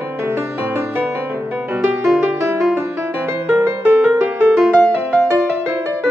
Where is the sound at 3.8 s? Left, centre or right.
Right.